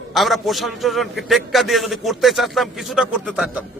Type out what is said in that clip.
আমরা প্রশাসনকে টেক্কা দিয়ে যদি করতে চাইতাম, কিছুটা করতে চাইতাম।